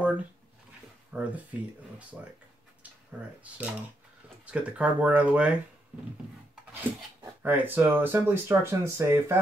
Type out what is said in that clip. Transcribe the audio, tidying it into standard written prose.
Or the feet, it looks like. All right, so let's get the cardboard out of the way. All right, so assembly instructions say